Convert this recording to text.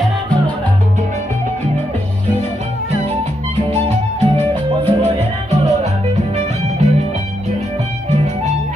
Con su pollera colorada.